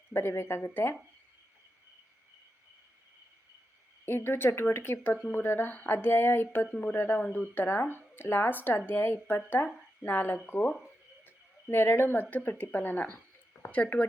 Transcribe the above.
ಬರಿಬೇಕಾಗುತ್ತೆ. ಇದು ಚಟುವಟಿಕೆ 23ರ ಅಧ್ಯಾಯ 23ರ ಒಂದು ಉತ್ತರ. ಲಾಸ್ಟ್ ಅಧ್ಯಾಯ 24, ನೆರಳು ಮತ್ತು ಪ್ರತಿಫಲನ. ಚಟುವಟಿಕೆ.